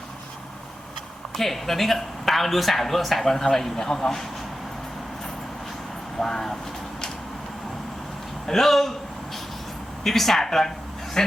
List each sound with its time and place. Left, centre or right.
1.4 s speech: centre
3.3 s a man's voice: centre
6.1 s a man's voice: centre
8.4 s speech: centre
10.0 s a man's voice: centre
11.2 s speech: left